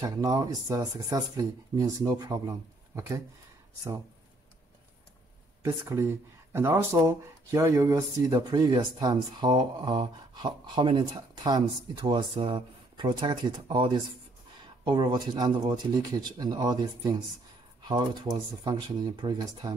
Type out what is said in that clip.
Now it's successfully, means no problem. Okay, so basically, and also here you will see the previous times how many times it was protected all this overvoltage, undervoltage, leakage, and all these things, how it was functioning in previous time.